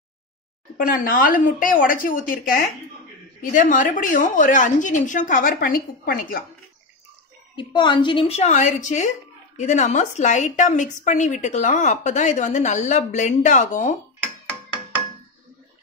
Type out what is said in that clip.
இப்போ நான் 4 முட்டையை உடச்சி ஊற்றிருக்கேன். இதை மறுபடியும் ஒரு 5 நிமிஷம் கவர் பண்ணி குக் பண்ணிக்கலாம். இப்போ 5 நிமிஷம் ஆயிடுச்சு. இதை நம்ம ஸ்லைட்டாக மிக்ஸ் பண்ணி விட்டுக்கலாம். அப்போ தான் இது வந்து நல்லா பிளெண்ட் ஆகும்.